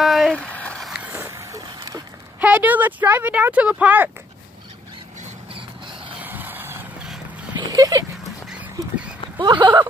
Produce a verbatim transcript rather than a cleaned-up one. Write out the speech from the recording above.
Hey, dude, let's drive it down to the park. Whoa.